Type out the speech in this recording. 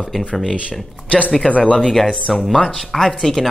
Information. Just because I love you guys so much, I've taken